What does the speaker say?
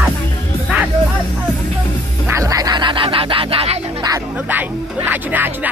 លើកដៃលើកដៃឈ្នះឈ្នះ។